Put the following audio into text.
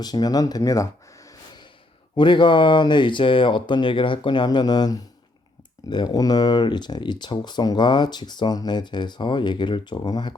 보시면 됩니다. 우리가 네, 이제 어떤 얘기를 할 거냐 하면은 네, 오늘 이제 2차 곡선과 직선에 대해서 얘기를 조금 할